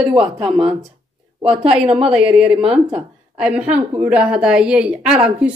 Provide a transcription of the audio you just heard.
Waa taa maanta, waa taa inamada yaryari maanta ay, maxaanku idhaahdayey, calankii.